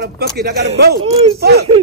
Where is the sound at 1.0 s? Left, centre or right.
Centre.